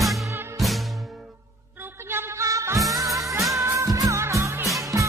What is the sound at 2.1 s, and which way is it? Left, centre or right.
Music, right.